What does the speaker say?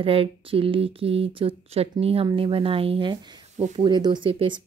Red chilli की जो चटनी हमने बनाई है वो पूरे डोसे पे।